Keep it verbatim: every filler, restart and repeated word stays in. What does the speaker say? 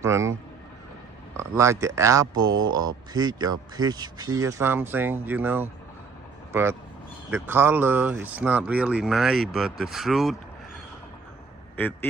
Like the apple or peach or peach pea or something, you know. But the color is not really nice, but the fruit, it.